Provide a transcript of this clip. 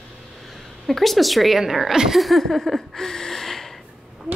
My Christmas tree in there.